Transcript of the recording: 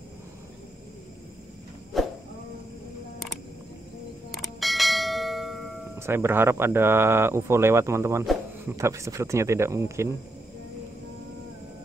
Saya berharap ada UFO lewat teman-teman, tapi sepertinya tidak mungkin.